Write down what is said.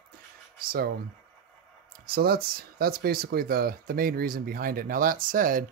So that's basically the main reason behind it. Now that said,